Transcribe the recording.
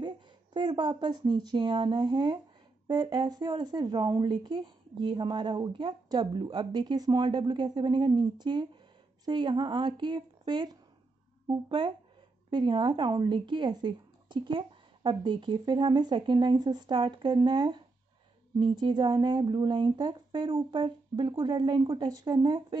फिर वापस नीचे आना है, फिर ऐसे और ऐसे राउंड लेके ये हमारा हो गया डब्लू। अब देखिए स्मॉल डब्लू कैसे बनेगा, नीचे से यहाँ आके फिर ऊपर, फिर यहाँ राउंड लेके ऐसे, ठीक है। अब देखिए फिर हमें सेकंड लाइन से स्टार्ट करना है, नीचे जाना है ब्लू लाइन तक, फिर ऊपर बिल्कुल रेड लाइन को टच करना है, फिर।